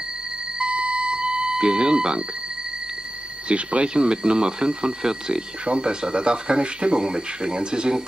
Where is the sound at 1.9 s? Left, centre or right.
Right.